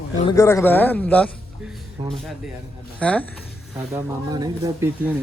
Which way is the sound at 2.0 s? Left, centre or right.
Centre.